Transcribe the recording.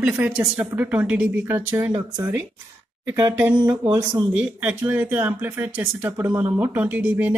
Amplify చేసేటప్పుడు 20 dB. ఇక్కడ చూడండి ఒకసారి, ఇక్కడ 10 వోల్ట్స్ ఉంది. యాక్చువల్గా అయితే యాంప్లిఫై చేసేటప్పుడు మనము 20 dB.